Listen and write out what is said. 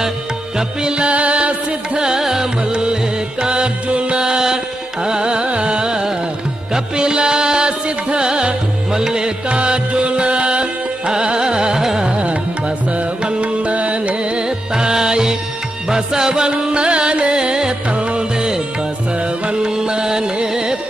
ಕಪಿಲ ಸಿದ್ಧ ಮಲ್ಲಿಕಾರ್ಜುನ, ಕಪಿಲ ಸಿದ್ಧ ಮಲ್ಲಿಕಾರ್ಜುನ, ಬಸವಣ್ಣನೇ ತಾಯಿ ಬಸವಣ್ಣನೇ ತಂದೆ ಬಸವಣ್ಣನೇ.